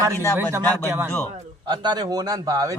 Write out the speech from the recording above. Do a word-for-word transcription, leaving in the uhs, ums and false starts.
દાગીના બધા બંધો. અત્યારે હોના ભાવે.